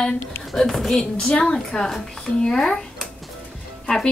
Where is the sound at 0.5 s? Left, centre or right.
Centre.